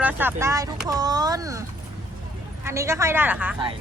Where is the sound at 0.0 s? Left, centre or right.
Centre.